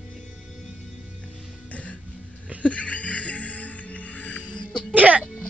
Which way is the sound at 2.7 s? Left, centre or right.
Left.